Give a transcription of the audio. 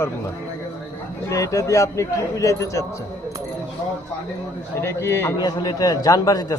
পারবো না। তাহলে এটা দিয়ে আপনি কি বুঝাইতে চাচ্ছেন? এটা কি আমি আসলে এটা জানবার।